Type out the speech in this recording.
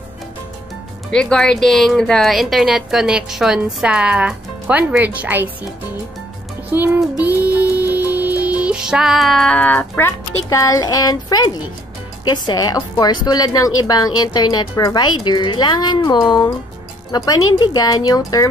Regarding the internet connection sa Converge ICT, hindi siya practical and friendly. Kasi, of course, tulad ng ibang internet provider, kailangan mong mapanindigan yung terms.